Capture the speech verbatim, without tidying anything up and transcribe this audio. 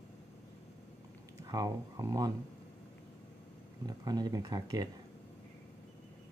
เอา common แล้วก็น่าจะเป็นคาเกต